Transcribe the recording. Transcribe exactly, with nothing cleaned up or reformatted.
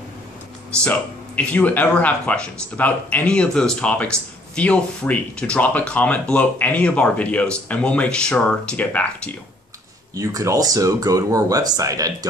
So, if you ever have questions about any of those topics, feel free to drop a comment below any of our videos and we'll make sure to get back to you. You could also go to our website at